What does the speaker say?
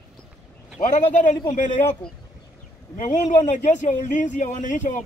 Baraka Guard lipo mbele yako imeundwa na jeshi ya ulinzi ya wananchi wa.